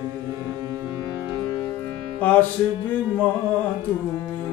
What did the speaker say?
আসবে মা তুমি।